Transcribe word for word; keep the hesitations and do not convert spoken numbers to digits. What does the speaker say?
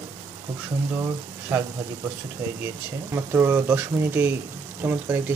খুব সুন্দর শাক ভাজি প্রস্তুত হয়ে গিয়েছে। মাত্র দশ মিনিটেই চমৎকার একটি।